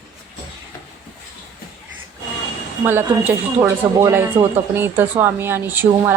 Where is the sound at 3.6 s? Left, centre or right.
Centre.